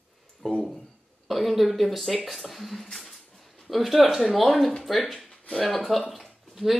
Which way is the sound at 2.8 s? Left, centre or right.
Centre.